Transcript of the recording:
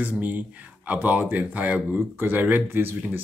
Me about the entire book, because I read this within the